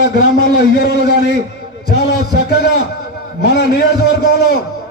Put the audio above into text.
గ్రామాల్లో ఇయ్యరోలు కానీ చాలా చక్కగా మన నియోజకవర్గంలో.